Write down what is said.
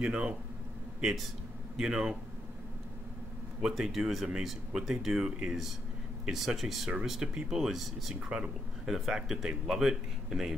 You know, it's, you know, what they do is amazing. What they do is such a service to people is it's incredible. And the fact that they love it and they